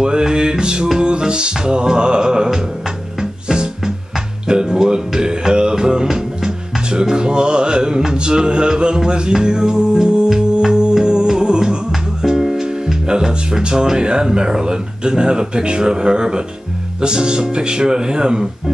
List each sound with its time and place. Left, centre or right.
0.0 s music: right
11.9 s speech: centre
17.0 s music: right